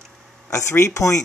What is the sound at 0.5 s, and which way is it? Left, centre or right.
Speech, left.